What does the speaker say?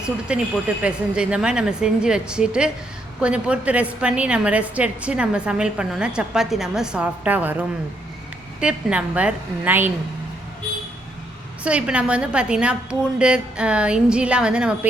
சுடு தண்ணி போட்டு பிசைஞ்சு இந்த மாதிரி நம்ம செஞ்சு வச்சுட்டு கொஞ்சம் பொறுத்து ரெஸ்ட் பண்ணி நம்ம ரெஸ்ட் அடித்து நம்ம சமையல் பண்ணோன்னா சப்பாத்தி நம்ம சாஃப்டாக வரும். Tip number 9. So இப்போ நம்ம வந்து பார்த்திங்கன்னா பூண்டு இஞ்சிலாம் வந்து நம்ம.